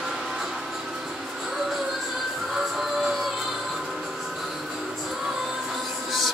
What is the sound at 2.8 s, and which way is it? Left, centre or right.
Music, centre.